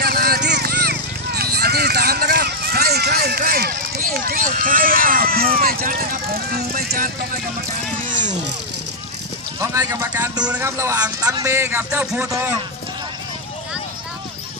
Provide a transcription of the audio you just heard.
ที่สามนะครับใครใครใครใครใครใครอ่ะดูไม่ชัดนะครับผมดูไม่ชัดต้องให้กรรมการดู ต้องให้กรรมการดูนะครับ ระหว่างตังเมกับเจ้าโพธิ์ทอง